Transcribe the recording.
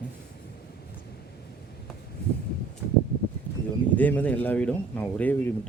இது வந்து இதே மாதிரி தான் எல்லா வீடும். நான் ஒரே வீடு மட்டும்.